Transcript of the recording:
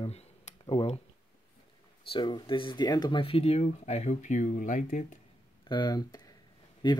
oh well. So this is the end of my video. I hope you liked it. Leave